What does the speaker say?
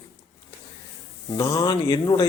நான் என்னுடைய